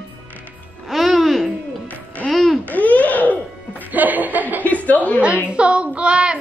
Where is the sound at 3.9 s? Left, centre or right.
Right.